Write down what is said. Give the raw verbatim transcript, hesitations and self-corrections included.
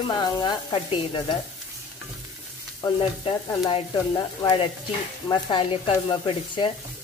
മാങ്ങ കട്ട് ചെയ്തത് ഒന്നിട്ട് നന്നായിട്ടൊന്ന് വഴറ്റി മസാലയൊക്കെ പിടിച്ച്.